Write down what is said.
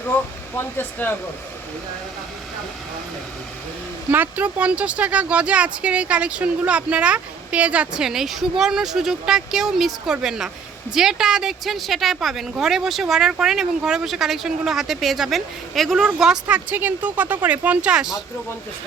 50 টাকা করে। মাত্র 50 টাকা গজে আজকের এই কালেকশনগুলো আপনারা পেয়ে যাচ্ছেন। এই সুবর্ণ সুযোগটা কেউ মিস করবেন না। যেটা দেখছেন সেটাই পাবেন। ঘরে বসে অর্ডার করেন এবং ঘরে বসে কালেকশনগুলো হাতে পেয়ে যাবেন। এগুলোর গজ থাকছে কিন্তু কত করে? 50। মাত্র 50।